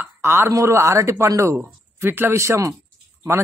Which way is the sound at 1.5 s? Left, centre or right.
Right.